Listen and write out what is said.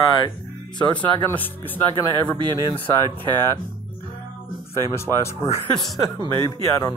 Right, so it's not gonna ever be an inside cat. Famous last words, maybe, I don't know.